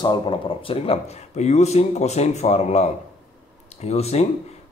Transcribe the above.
Solve பண்ண போகிறோம், சரிங்களா? இப்போ using cosine formula, using